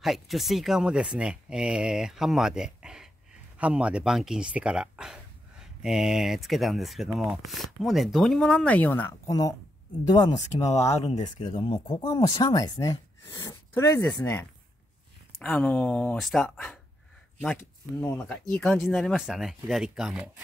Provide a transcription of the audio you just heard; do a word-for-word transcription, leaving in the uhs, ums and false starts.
はい、助手席側もですね、えー、ハンマーで、ハンマーで板金してから、えー、つけたんですけども、もうね、どうにもなんないような、このドアの隙間はあるんですけれども、ここはもうしゃあないですね。とりあえずですね、あのー、下、巻き、もうなんかいい感じになりましたね、左側も。